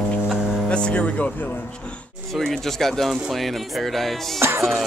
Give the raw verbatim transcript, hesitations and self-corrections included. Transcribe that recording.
That's the gear we go uphill in. So we just got done playing in Paradise. Uh,